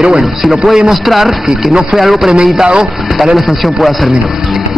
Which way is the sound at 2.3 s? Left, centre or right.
Right.